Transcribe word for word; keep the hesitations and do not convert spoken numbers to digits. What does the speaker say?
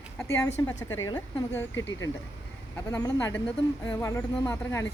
അത്യാവശ്യം പച്ചക്കറികൾ നമുക്ക് കിട്ടിയിട്ടുണ്ട്. അപ്പോൾ നമ്മൾ നടുന്നതും ഏഹ്, വളമിടുന്നതും മാത്രം കാണിച്ചു.